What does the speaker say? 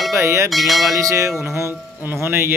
भाई है मियाँ वाली से, उन्होंने ये।